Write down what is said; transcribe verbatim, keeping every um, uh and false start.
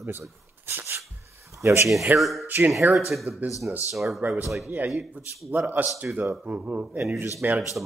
It's like, you know, she inherit she inherited the business, so everybody was like, yeah, you just let us do the, mm-hmm, and you just manage the